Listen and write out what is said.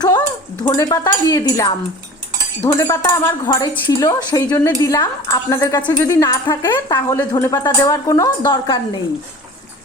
ধনে পাতা দিয়ে দিলাম। ধনে পাতা আমার ঘরে ছিল সেই জন্যে দিলাম, আপনাদের কাছে যদি না থাকে তাহলে ধনে পাতা দেওয়ার কোনো দরকার নেই।